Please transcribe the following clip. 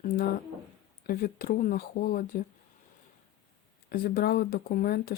На вітру, на холоді. Зібрали документи.